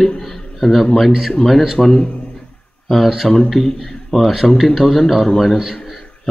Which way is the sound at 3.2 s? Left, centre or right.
Centre.